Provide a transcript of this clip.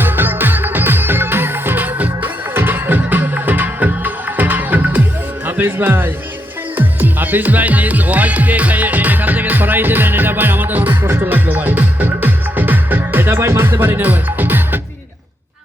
হাফিজ ভাই, হাফিজ ভাই নিজ ওয়াইফকে এখান থেকে সরাই দিলেন, এটা ভাই আমাদের অনেক কষ্ট লাগলো ভাই, এটা ভাই মানতে পারি না ভাই।